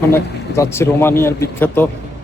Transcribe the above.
যাচ্ছি রোমানিয়ার বিখ্যাত